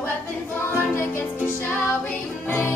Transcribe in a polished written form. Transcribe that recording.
Weapon formed against me shall remain.